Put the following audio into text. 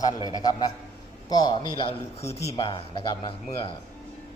ท่านเลยนะครับนะ ก็นี่แหละคือที่มานะครับนะเมื่อ